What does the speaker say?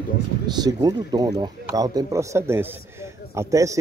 Segundo dono, ó. O carro tem procedência. Até esse